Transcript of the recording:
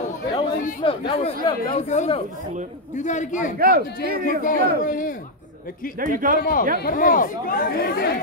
That was a slip. That was slip. That was a slip. Do that again. Go. The jab, work on the right hand. There you go. Cut him off. Cut him off. Do it again.